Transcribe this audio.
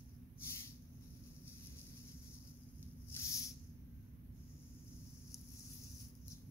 (no speech)